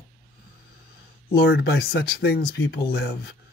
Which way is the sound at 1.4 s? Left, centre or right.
Left.